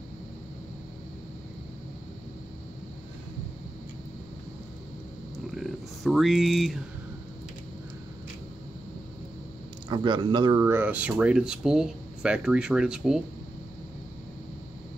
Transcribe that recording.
Three. I've got another serrated spool, factory serrated spool.